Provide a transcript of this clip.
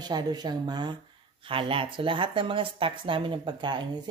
Masyado siyang makalat. So, lahat ng mga stocks namin ng pagkain is